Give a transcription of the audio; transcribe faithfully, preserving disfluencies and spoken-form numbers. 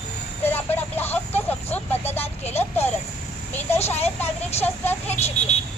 जर आपण आपला हक्क समजून मतदान केलं तरच. मी तर शाळेत नागरिकशास्त्रात हेच शिकले.